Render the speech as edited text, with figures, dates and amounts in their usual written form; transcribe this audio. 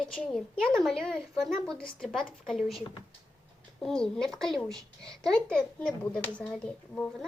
Чи ні? Я намалюю, вона буде стрибати в калюжі. Ні, не в калюжі. Давайте не буде взагалі, бо вона.